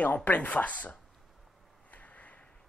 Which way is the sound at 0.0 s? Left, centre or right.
Left.